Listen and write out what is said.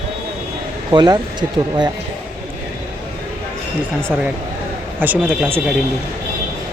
ಕೋಲಾರ ಚಿತ್ತೂರು ವಯ. ಇಲ್ಲಿ ಕಾಣಿಸೋ ಗಾಡಿ ಅಶ್ವಮೇಧ ಕ್ಲಾಸಿಕ್ ಗಾಡಿ ఉంది.